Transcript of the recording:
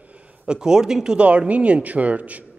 According to the Armenian Church,